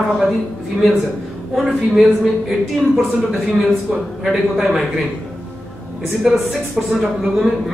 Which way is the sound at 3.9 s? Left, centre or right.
Centre.